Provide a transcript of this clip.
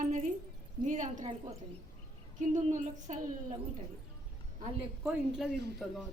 అన్నది మీద అంతరానికి పోతుంది, కింద ఉన్న వాళ్ళకి చల్లగా ఉంటుంది. వాళ్ళు ఎక్కువ ఇంట్లో తిరుగుతారు కావచ్చు.